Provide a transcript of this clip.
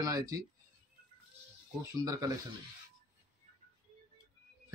याची खूप सुंदर कलेक्शन आहे.